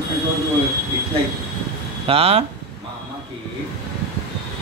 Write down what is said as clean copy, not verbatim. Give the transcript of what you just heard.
I don't dislike. हाँ. మా అమ్మకి.